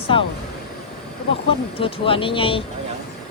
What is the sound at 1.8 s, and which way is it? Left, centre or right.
Speech, centre.